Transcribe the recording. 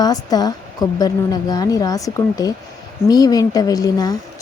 కాస్త కొబ్బరి నూనె కానీ రాసుకుంటే మీ వెంట వెళ్ళిన.